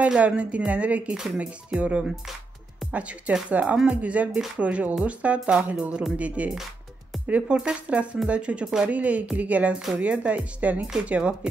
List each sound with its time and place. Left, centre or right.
0.2 s speech: right